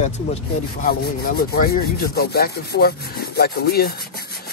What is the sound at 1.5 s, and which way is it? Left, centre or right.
Speech, left.